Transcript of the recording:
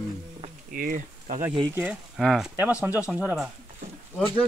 Kaka यही के। हाँ। Ema sonjo sonjo raba.